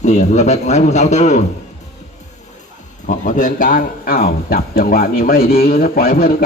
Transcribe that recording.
นี่สุดแบ็กไม้ผู้สาวตู ออกมาที่แดนกลางอ้าวจับจังหวะนี้ไม่ดีแล้วปล่อยเพื่อน